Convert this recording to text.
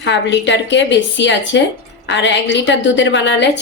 Half লিটারকে বেশি আছে। আর 1 litre দুধের বানালে।